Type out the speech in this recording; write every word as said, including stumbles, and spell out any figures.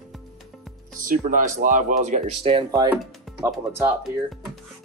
Super nice live wells. You got your standpipe up on the top here.